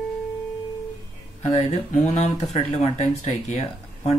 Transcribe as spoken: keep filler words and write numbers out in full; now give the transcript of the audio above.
അതായത് മൂന്നാമത്തെ ഫ്രെറ്റിൽ one time strike ചെയ്യുക, വൺ.